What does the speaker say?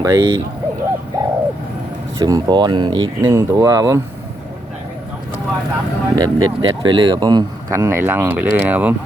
ไป ชุมพรอีกหนึ่งตัวครับผม เด็ดเด็ดเด็ดไปเลยครับผมคันไหนลังไปเลยนะครับผม